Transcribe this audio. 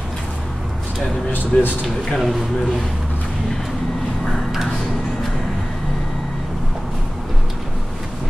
Add the rest of this to it, kind of in the middle.